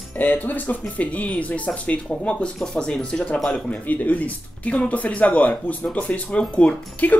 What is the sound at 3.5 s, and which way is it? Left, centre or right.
Speech, left.